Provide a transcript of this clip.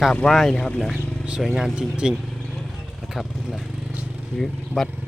กราบไหว้นะครับนะสวยงามจริงๆนะครับนะ หรือวัด